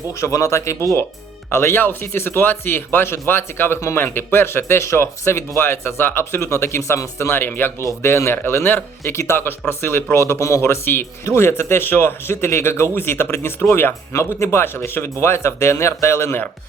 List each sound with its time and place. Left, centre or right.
0.1 s speech: left
8.0 s speech: left
14.1 s speech: left